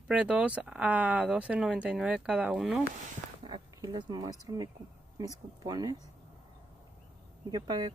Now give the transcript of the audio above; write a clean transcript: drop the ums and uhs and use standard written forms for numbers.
Compré dos a $12.99 cada uno. Aquí les muestro mis cupones. Yo pagué.